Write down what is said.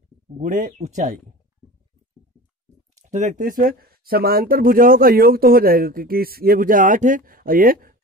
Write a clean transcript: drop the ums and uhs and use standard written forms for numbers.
गुणे ऊंचाई। तो देखते हैं इसमें समांतर भुजाओं का योग तो हो जाएगा क्योंकि ये भुजा 8 है और ये